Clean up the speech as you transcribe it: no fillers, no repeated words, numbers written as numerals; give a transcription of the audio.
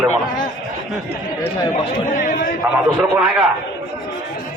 मला. हा, दुसरं कोण आहे का?